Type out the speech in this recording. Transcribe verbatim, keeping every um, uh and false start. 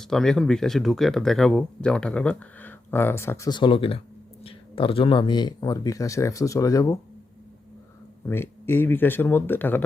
তো আমি এখন বিকাশে ঢুকে এটা দেখাবো যে আমার টাকাটা সাকসেস হলো কিনা। তার জন্য আমি আমার বিকাশের অ্যাপসে চলে যাব। আমি এই বিকাশের মধ্যে টাকাটা।